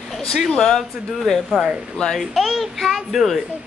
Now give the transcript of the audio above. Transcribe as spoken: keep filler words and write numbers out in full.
She loved to do that part. Like, do it.